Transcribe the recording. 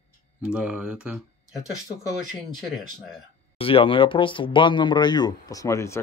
Да, это... Эта штука очень интересная. Друзья, ну я просто в банном раю, посмотрите.